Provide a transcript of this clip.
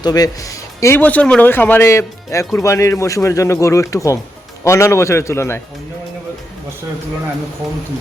তবে এই বছর মনে হয় খামারে কুরবানির মৌসুমের জন্য গরু একটু কম অন্যান্য বছরের তুলনায়। অন্য অন্য বছরের তুলনায় আমি কম।